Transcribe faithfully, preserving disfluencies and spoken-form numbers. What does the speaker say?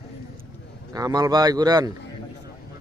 কামাল ভাই ঘুরান।